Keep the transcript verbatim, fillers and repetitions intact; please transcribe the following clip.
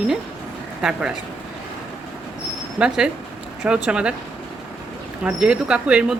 কিনে তারপর আসবো। বাস, এই সহজ সমাধান। আর যেহেতু কাকু এর মধ্যে।